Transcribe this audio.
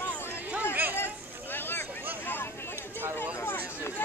Tyler, what?